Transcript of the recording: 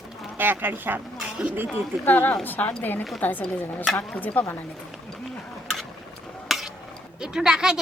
এক আড়ি শাক দিতে দিতে। দাঁড়াও, শাক দিয়ে এনে কোথায় চলে যাবে? শাক খুঁজে পাবা না নাকি? একটু ডাকাই।